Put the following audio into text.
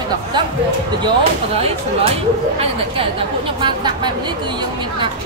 ដបទឹក ទុយោ បារី សលៃ ហើយនិងដែកកេះ។ តែពួកខ្ញុំបានដាក់បែបនេះគឺយើងមានដាក់។